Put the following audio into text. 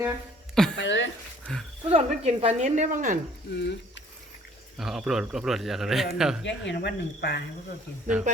ไปเลย ผู้สอนไปกินปลาเน้นได้ว่างั้น อืม เอาอัปโหลดจากเลย ยังเห็นว่าหนึ่งปลาให้พวกเรากิน หนึ่งปลา